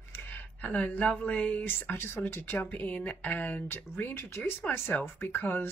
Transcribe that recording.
Hello, lovelies. I just wanted to jump in and reintroduce myself because